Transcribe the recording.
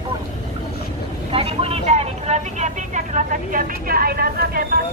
Karibuni ndani, tunapiga picha, tunasafisha picha aina zote.